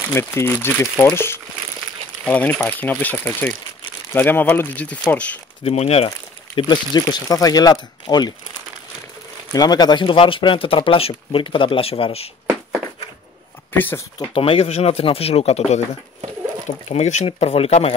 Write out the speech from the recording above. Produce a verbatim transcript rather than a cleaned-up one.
Με τη τζι τι Force, αλλά δεν υπάρχει, είναι απίστευτο, έτσι. Δηλαδή, άμα βάλω την τζι τι Force, την τιμονιέρα, δίπλα στην τζι είκοσι επτά θα γελάτε όλοι. Μιλάμε καταρχήν το βάρος πρέπει να είναι τετραπλάσιο, μπορεί και πενταπλάσιο βάρος. Απίστευτο. Το, το μέγεθος είναι να την αφήσω λίγο κάτω, το δείτε. Το, το μέγεθος είναι υπερβολικά μεγάλο.